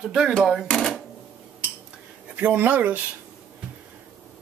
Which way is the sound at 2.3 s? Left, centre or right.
Right.